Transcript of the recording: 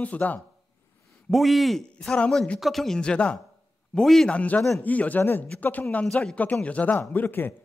선수다. 뭐 이 사람은 육각형 인재다. 뭐 이 남자는, 이 여자는 육각형 남자, 육각형 여자다. 뭐 이렇게.